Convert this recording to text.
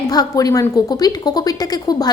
ভাগ পরিমাণ কোকোপিট। কোকোপিটটাকে খুব ভালো